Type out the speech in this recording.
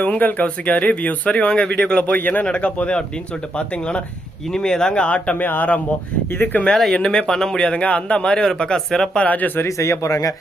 உங்கள் கௌசிகா ரிவ்யூ. சரி வாங்க வீடியோக்குள்ள போய் என்ன நடக்க போகுது அப்படின்னு சொல்லிட்டு பார்த்தீங்கன்னா, இனிமே தாங்க ஆட்டமே ஆரம்பம். இதுக்கு மேலே என்னமே பண்ண முடியாதுங்க. அந்த மாதிரி ஒரு பக்கம் சிறப்பாக ராஜேஸ்வரி செய்ய போறாங்க.